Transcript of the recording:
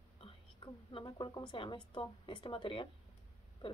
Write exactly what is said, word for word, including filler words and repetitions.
Ay, ¿cómo? No me acuerdo cómo se llama esto, este material. Pero